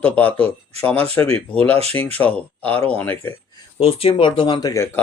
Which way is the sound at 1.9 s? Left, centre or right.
Centre.